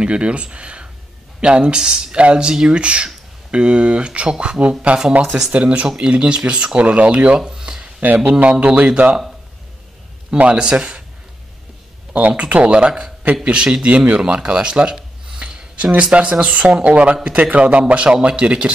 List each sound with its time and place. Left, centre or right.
0.0 s a man's voice: right
7.3 s a sound: centre
8.3 s a man's voice: right
10.3 s a man's voice: right
10.6 s speech: right
12.1 s a man's voice: right
14.4 s speech: centre
15.3 s a sound: right
15.9 s a man's voice: right